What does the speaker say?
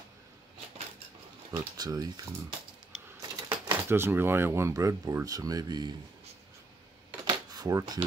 But you can, it doesn't rely on one breadboard, so maybe 4 kids.